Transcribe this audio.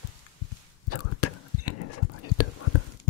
저 같은 ASMR 유튜버는.